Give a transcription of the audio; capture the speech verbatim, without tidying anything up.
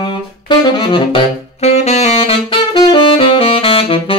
(no speech)